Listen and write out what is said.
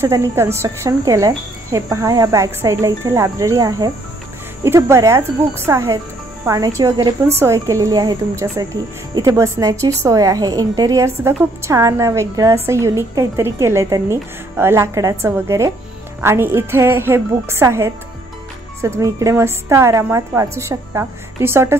त्यांनी कन्स्ट्रक्शन केलं आहे. हे पहा, ह्या बॅक साईडला इथे लायब्ररी आहे. इथे बऱ्याच बुक्स आहेत. पाण्याची वगैरे पण सोय केलेली आहे तुमच्यासाठी. इथे बसण्याची सोय आहे. इंटेरियरसुद्धा खूप छान, वेगळं असं युनिक काहीतरी केलं आहे त्यांनी, लाकडाचं वगैरे. आणि इथे हे बुक्स आहेत. सो तुम्ही इकडे मस्त आरामात वाचू शकता. रिसॉर्ट.